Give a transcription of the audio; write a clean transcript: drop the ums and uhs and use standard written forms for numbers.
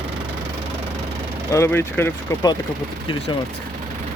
Arabayı çıkarıp şu kapağı da kapatıp gideceğim artık.